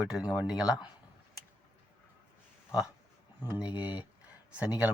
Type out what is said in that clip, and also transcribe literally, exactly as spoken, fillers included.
போயிட்டுருக்குங்க வண்டிங்கெல்லாம். ஆ, இன்றைக்கி சனிக்கிழமை.